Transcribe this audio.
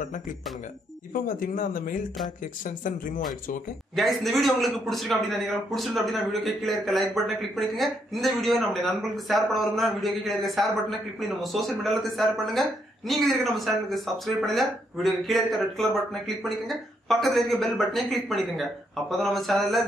பட்டனை கிளிக் பண்ணுங்க. இப்போ பார்த்தீங்கன்னா அந்த mail track extension remove ஆயிடுச்சு. ஓகே கைஸ், இந்த வீடியோ உங்களுக்கு பிடிச்சிருக்கு அப்படின்னு நினைக்கிறேன். பிடிச்சிருக்கு அப்படின்னா வீடியோ கீழே இருக்க லைக் பட்டனை கிளிக் பண்ணிக்கோங்க. இந்த வீடியோ நம்முடைய நண்பர்களுக்கு ஷேர் பண்ண வரும்னா வீடியோ கீழே இருக்க ஷேர் பட்டனை கிளிக் பண்ணி நம்ம சோசியல் மீடியால ஷேர் பண்ணுங்க. நீங்க இருக்க நம்ம சேனலுக்கு சப்ஸ்கிரைப் பண்ணல, வீடியோ கீழே இருக்க ரெட் கலர் பட்டனை கிளிக் பண்ணிக்கோங்க. பக்கத்துல இருக்க பெல் பட்டனை கிளிக் பண்ணிக்கோங்க. அப்பதான் நம்ம சேனல்ல